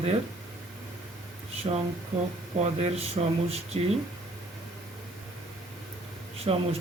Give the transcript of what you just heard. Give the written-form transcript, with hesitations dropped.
সংখ্যক পদের সমষ্টি।